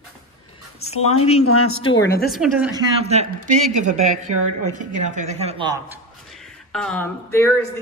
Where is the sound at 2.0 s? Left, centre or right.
Left.